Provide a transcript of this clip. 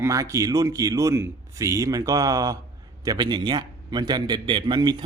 มากี่รุ่นกี่รุ่น สีมันก็จะเป็นอย่างเงี้ย มันจะเด็ดๆ มันมี